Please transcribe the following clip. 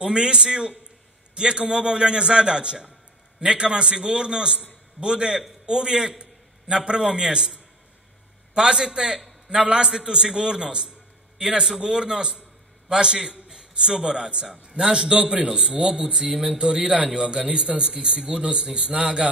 U misiju tijekom obavljanja zadaća neka vam sigurnost bude uvijek na prvom mjestu. Pazite na vlastitu sigurnost i na sigurnost vaših suboraca. Naš doprinos u obuci i mentoriranju afganistanskih sigurnosnih snaga.